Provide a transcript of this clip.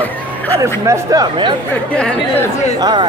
That is messed up, man. Yeah, it is. All right.